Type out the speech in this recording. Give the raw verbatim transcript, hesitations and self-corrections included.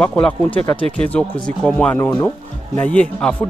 Bakola ku nteekateeka ez'okuziika omwana ono, naye afudde.